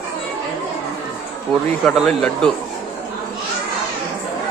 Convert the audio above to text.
பொரி கடலை லட்டு.